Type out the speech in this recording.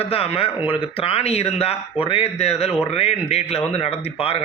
நடத்தாமல் உங்களுக்கு திராணி இருந்தால் ஒரே தேர்தல் ஒரே டேட்டில் வந்து நடத்தி பாருங்க.